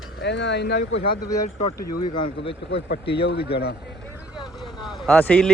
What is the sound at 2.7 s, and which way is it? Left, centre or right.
Speech, left.